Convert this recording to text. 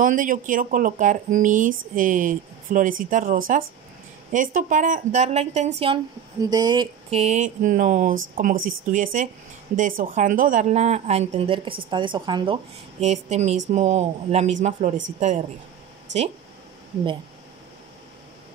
Donde yo quiero colocar mis florecitas rosas. Esto para dar la intención de que nos, como si estuviese deshojando, darla a entender que se está deshojando la misma florecita de arriba, ¿sí? Vean.